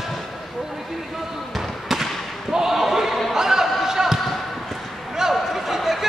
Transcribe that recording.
Al abi dışarı. Bravo, çok iyi takım.